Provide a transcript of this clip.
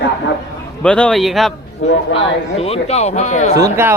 เบอร์โทรไปอีกครับ 095 09